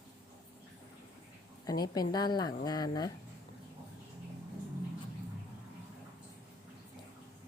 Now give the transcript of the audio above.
อันนี้เป็นด้านหลังงานนะ